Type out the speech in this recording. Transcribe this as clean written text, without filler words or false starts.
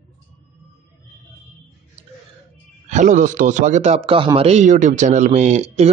Hello दोस्तों, स्वागत है आपका हमारे यूट्यूब चैनल में।